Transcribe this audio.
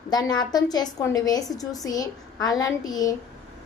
దాన్ని అర్థం చేసుకోండి, వేసి చూసి. అలాంటి.